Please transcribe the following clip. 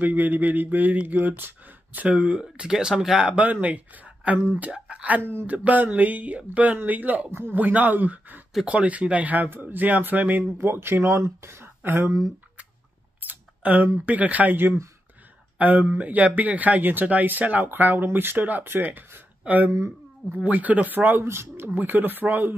Really, really, really good to get something out of Burnley. And Burnley, look, we know the quality they have. Zian Flemming watching on, big occasion, big occasion today, sellout crowd, and we stood up to it. We could have froze.